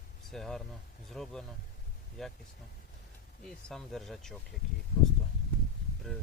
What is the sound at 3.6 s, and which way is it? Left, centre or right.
Speech, centre.